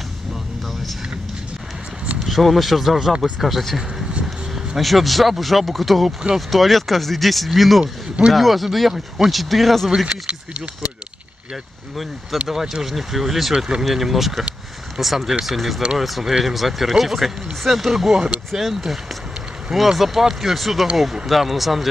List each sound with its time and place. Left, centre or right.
2.1 s speech: centre
10.0 s speech: right
12.4 s speech: centre